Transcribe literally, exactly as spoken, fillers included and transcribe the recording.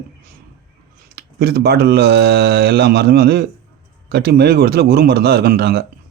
பிரித்து பாட்டிலில் எல்லா மருந்துமே வந்து கட்டி மெழுகு வடத்தில் குரு மருந்தாக இருக்குன்றாங்க.